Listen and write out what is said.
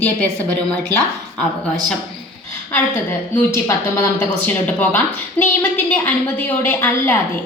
വിദ്യാഭ്യാസപരവുമായിട്ടുള്ള അവകാശം. അടുത്തത് 119-ാമത്തെ ക്വസ്റ്റ്യനിലോട്ട് പോകാം. നിയമത്തിന്റെ അനുമതിയോടെ അല്ലാതെ